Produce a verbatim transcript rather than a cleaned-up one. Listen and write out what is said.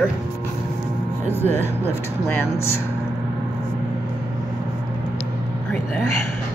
As the lift lands right there.